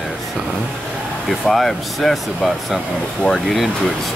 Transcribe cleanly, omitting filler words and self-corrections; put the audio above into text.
If I obsess about something before I get into it and